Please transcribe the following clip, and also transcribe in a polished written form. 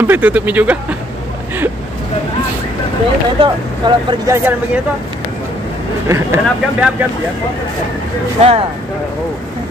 Sampai tutup mi juga. Itu kalau pergi jalan-jalan begini tuh. Dan Afgan, Afgan ya. Nah.